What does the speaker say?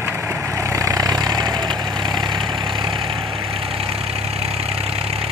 (no speech)